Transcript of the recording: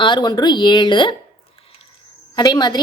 6 1 7. அதே மாதிரி.